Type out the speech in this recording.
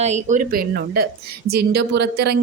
ഒരു പെണ്ണുണ്ട്. ജിന്റോ പുറത്തിറങ്ങി.